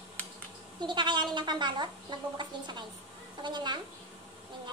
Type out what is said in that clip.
Hindi kakayanin ng pambalot, magbubukas din siya guys. So, ganyan lang. Ganyan.